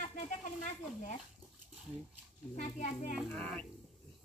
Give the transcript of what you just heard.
আপনার খালি মাছ উঠবে। সাথে আছে।